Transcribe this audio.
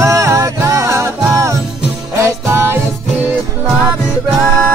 Sagrada, está escrito na Bíblia.